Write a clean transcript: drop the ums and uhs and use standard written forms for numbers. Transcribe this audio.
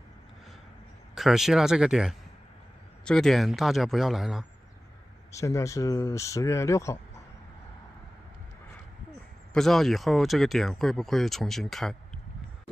可惜了这个点，这个点大家不要来了。现在是10月6号，不知道以后这个点会不会重新开。